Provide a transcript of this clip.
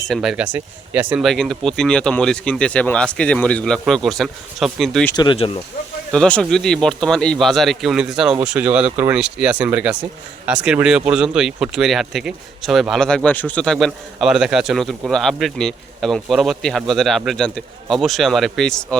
ইয়াসিন ভাইয়ের কাছে। ইয়াসিন ভাই কিন্তু প্রতিনিয়ত মরিচ কিনতেছে এবং আজকে যে মরিচগুলো ক্রয় করছেন সব কিন্তু স্টোরের জন্য। তো দর্শক, যদি বর্তমান এই বাজারে কেউ নিতে চান অবশ্যই যোগাযোগ করবেন ইয়াসিন ভাইয়ের কাছে। আজকের ভিডিও পর্যন্তই ফুটকিবাড়ি হাট থেকে। সবাই ভালো থাকবেন, সুস্থ থাকবেন। আবার দেখা যাচ্ছে নতুন কোনো আপডেট নিয়ে এবং পরবর্তী হাট বাজারে আপডেট জানতে অবশ্যই আমার পেজ।